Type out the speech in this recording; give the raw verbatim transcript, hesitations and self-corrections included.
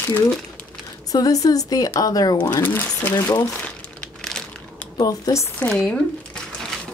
Cute. So this is the other one. So they're both, both the same.